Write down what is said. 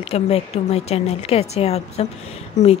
Welcome back to my channel. कैसे हैं आप सब? उम्मीद।